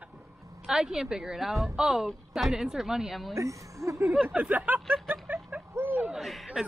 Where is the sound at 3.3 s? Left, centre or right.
Right.